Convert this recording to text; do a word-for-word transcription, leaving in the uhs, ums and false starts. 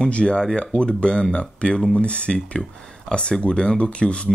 Fundiária urbana pelo município, assegurando que os.